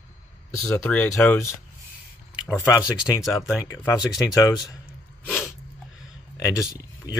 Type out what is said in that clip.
This is a 3/8 hose, or 5/16, I think, 5/16 hose. And just, you're